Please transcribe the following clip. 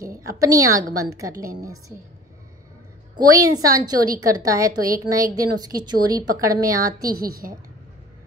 अपनी आँख बंद कर लेने से। कोई इंसान चोरी करता है तो एक ना एक दिन उसकी चोरी पकड़ में आती ही है।